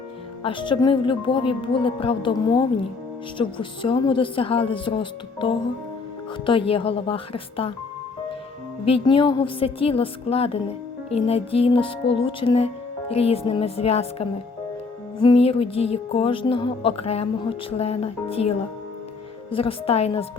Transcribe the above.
А щоб ми в любові були правдомовні, щоб в усьому досягали зросту того, хто є голова Христа. Від нього все тіло складене і надійно сполучене різними зв'язками в міру дії кожного окремого члена тіла, зростає на.